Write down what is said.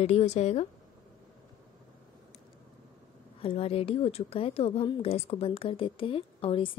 Ready हो जाएगा। हलवा ready हो चुका है। तो अब हम गैस को बंद कर देते हैं और इसे।